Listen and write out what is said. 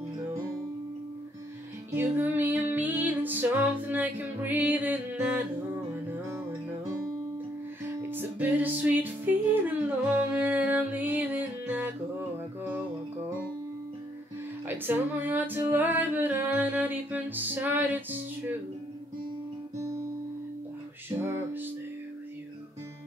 No. You give me a meaning, something I can breathe in. I know, I know, I know. It's a bittersweet feeling, longing and I'm leaving. I go, I go, I go. I tell my heart to lie, but I know deep inside it's true. I wish I was there with you.